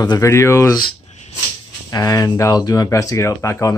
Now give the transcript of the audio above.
Of the videos, and I'll do my best to get out back on.